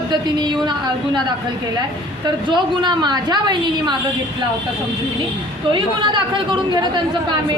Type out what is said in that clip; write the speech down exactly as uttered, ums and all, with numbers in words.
पद्धतीने येऊन अ, गुन्हा दाखल केलाय, तर जो गुन्हा माझ्या बहिणीने मागं घेतला होता समजुतीने, तोही गुन्हा दाखल करून घेणं त्यांचं काम आहे.